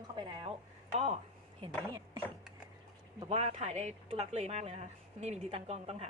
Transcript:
เข้าไปแล้ว ก็เห็นไหมเนี่ย แบบว่าถ่ายได้ทุลักทุเลมากเลยนะคะ ไม่มีที่ตั้งกล้องต้องหา